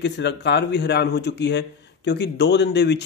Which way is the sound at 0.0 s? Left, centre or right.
Left.